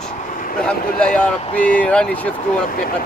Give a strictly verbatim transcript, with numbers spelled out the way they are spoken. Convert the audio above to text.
والحمد لله يا ربي راني شفته ربي. قد.